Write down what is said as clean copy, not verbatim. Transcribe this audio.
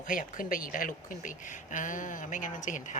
ขยับขึ้นไปอีกได้ลุกขึ้นไปอีกไม่งั้นมันจะเห็นเท้า